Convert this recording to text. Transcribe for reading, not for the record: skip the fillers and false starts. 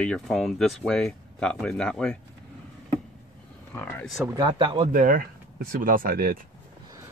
Your phone this way, that way, and that way. All right, so we got that one there. Let's see what else I did.